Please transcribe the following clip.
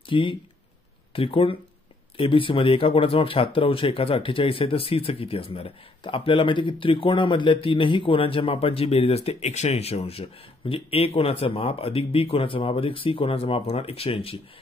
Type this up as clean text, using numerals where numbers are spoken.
की त्रिकोण ABC मध्ये एका कोणाचं माप 76 अंश, एकाचा 48 आहे, तर सीचं किती असणार आहे? तर आपल्याला माहिती आहे की त्रिकोणामधल्या तीनही कोणांच्या मापांची बेरीज असते 180 अंश. म्हणजे ए कोणाचं माप अधिक बी कोणाचं माप अधिक सी कोणाचं माप होणार 180.